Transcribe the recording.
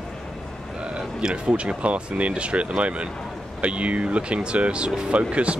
You know, forging a path in the industry at the moment. Are you looking to sort of focus